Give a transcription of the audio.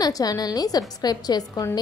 నా ఛానల్ని సబ్స్క్రైబ్ చేసుకోండి.